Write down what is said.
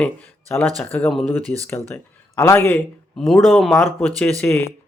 చాలా చక్కగా ముందుకు తీసుకెళ్తాయి. అలాగే మూడవ మార్పు వచ్చేసి.